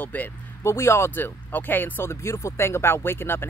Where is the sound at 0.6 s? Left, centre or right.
Left.